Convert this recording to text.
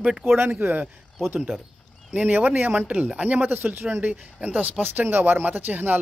పెట్టుకోవడానికి పోతుంటారు. నేను ఎవరిని ఏమంటలేదు. అన్యమతస్తులు చూడండి ఎంత స్పష్టంగా వారి మత చిహ్నాలు.